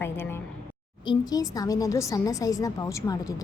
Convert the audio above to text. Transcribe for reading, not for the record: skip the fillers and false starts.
ಇದ್ದೇನೆ. In case ನಾವೇನಾದರೂ ಸಣ್ಣ ಸೈಜ್ನ ಪೌಚ್ ಮಾಡೋದಿದ್ರೆ.